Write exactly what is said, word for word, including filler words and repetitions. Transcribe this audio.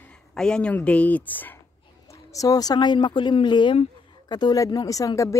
Ayan yung dates. So sa ngayon makulimlim, katulad nung isang gabi.